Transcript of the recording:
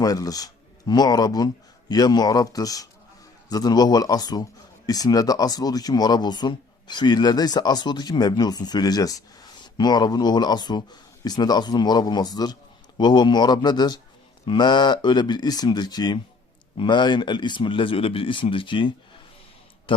Ayrılır. Mu'rabun ya mu'rabtır. Zaten ve huvel aslu. İsimlerde asıl odur ki mu'rab olsun. Fiillerde ise asıl odur ki mebni olsun, söyleyeceğiz. Mu'rabun ve huvel aslu. İsimlerde asıl mu'rab olmasıdır. Ve huve mu'rab nedir? Ma öyle bir isimdir ki, ma el ismü lezi öyle bir isimdir ki.